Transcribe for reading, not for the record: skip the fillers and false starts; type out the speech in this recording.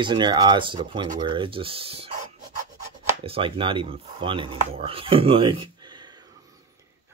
Raising their odds to the point where it's like not even fun anymore. Like,